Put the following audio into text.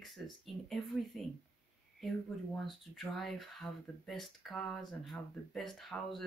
In everything. Everybody wants to drive, have the best cars and have the best houses.